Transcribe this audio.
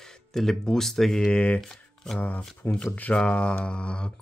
Delle buste che appunto già.